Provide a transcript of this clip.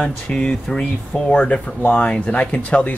2, 3, 4 different lines, and I can tell these